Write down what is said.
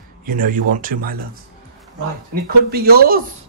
You know you want to, my loves. Right, and it could be yours.